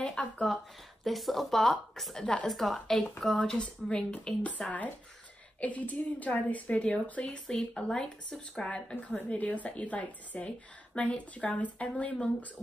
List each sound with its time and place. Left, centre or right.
0.2 s speech: centre
1.0 s a woman's voice: centre
3.4 s a woman's voice: left
7.4 s speech: centre; by 12.4 s left